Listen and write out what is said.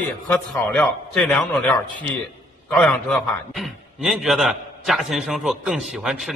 和草料这两种料去搞养殖的话，您觉得家禽牲畜更喜欢吃？